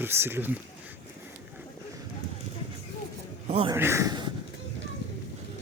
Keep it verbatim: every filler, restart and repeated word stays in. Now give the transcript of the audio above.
Привселюдно. Ой, бля.